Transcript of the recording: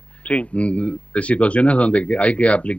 Sí. De situaciones donde hay que aplicar.